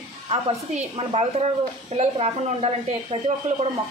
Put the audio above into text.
ఆ పరిస్థితి మన భావితరాల పిల్లలకు రాకుండా ఉండాలంటే ప్రతి ఒక్కరు కూడా.